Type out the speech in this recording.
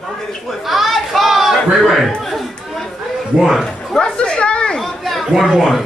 Ray Ray. 1. What's the same? 1-1.